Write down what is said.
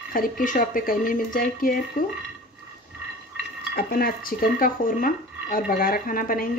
करीब की शॉप पे कहीं भी मिल जाएगी आपको। अपन आज चिकन का कौरमा और बघारा खाना बनाएंगे।